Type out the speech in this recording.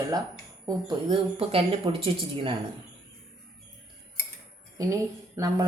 ഉപ്പ്, ഇത് ഉപ്പ് കല്ല് പൊടിച്ച് വെച്ചിരിക്കുന്നതാണ്. ഇനി നമ്മൾ.